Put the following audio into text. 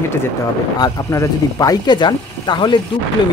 হেঁটে যেতে হবে। আর আপনারা যদি বাইকে যান তাহলে 2 কিলোমিটার।